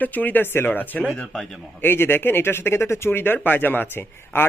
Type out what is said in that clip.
একটা চুড়িদার সেলোয়ার আছে না? চুড়িদার পায়জামা হবে। এই যে দেখেন, এটার সাথে কিন্তু একটা চুড়িদার পায়জামা আছে। আর